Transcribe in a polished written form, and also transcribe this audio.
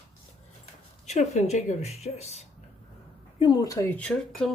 Çırpınca görüşeceğiz. Yumurtayı çırptım.